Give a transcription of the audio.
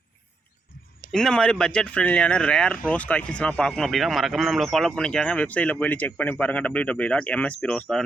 இந்த மாதிரி budget ஃப்ரெண்ட்லியான rare rose கலெக்ஷன்ஸ்லாம் பார்க்கணும் அப்படின்னா மறக்காம நம்மளை ஃபாலோ பண்ணிக்காங்க. வெப்சைட்டில் போய் செக் பண்ணி பாருங்கள், www.msprosegarden.